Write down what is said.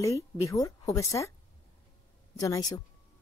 বিহুৰ শুভেচ্ছা জনাইছোঁ।